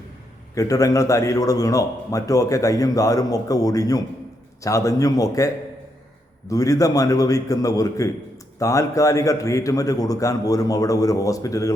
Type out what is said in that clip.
കെട്ടിടങ്ങൾ തലയിലൂടെ വീണോ മറ്റോ ഒക്കെ കയ്യും കാലും ഒക്കെ ഒടിഞ്ഞും ചതഞ്ഞും ഒക്കെ ദുരിതമനുഭവിക്കുന്നവർക്ക് താൽക്കാലിക ട്രീറ്റ്മെൻറ്റ് കൊടുക്കാൻ പോലും അവിടെ ഒരു ഹോസ്പിറ്റലുകൾ.